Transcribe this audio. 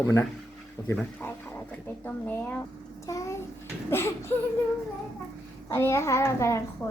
ต้มมันนะ โอเคไหม ใช่ค่ะ เราจะไปต้มแล้ว ใช่แบบที่ดูเลยค่ะตอนนี้นะคะเรากำลังคน